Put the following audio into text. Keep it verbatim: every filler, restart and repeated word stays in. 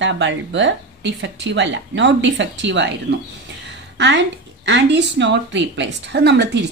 Bulb defective അല്ല, not defective ആയിരുന്നു. And and is not replaced. അത് നമ്മൾ തിരിച്ചു.